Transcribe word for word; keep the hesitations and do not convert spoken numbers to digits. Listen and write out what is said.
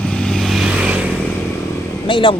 Na ilang.